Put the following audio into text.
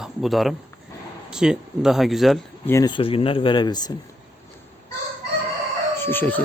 Budarım ki daha güzel yeni sürgünler verebilsin. Şu şekilde.